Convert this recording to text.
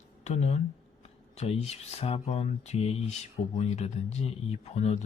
또는 자, 24번 뒤에 25번이라든지 이 번호들.